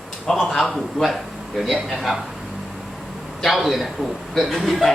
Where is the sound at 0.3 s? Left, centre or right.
Centre.